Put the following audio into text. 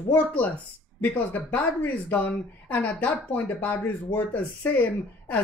Worthless, because the battery is done, and at that point the battery is worth the same as